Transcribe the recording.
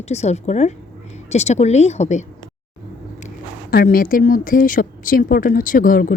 একটু সলভ করার চেষ্টা করলেই হবে। আর ম্যাথের মধ্যে সবচেয়ে ইম্পর্ট্যান্ট হচ্ছে ঘরগুলো।